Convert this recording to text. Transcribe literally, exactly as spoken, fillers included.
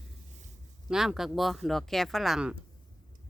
งามคักบ่ดอกแคฝรั่ง